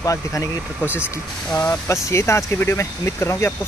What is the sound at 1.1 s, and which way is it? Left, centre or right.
Speech, left.